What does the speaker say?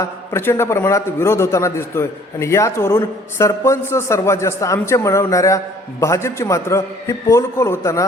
प्रचंड प्रमाणात विरोध होताना दिसतोय आणि याचवरून सरपंच सर्वात जास्त आमचे म्हणवणाऱ्या भाजपची मात्र ही पोलखोल होताना.